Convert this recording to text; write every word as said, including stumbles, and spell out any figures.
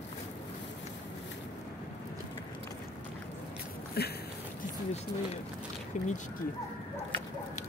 Какие смешные хомячки.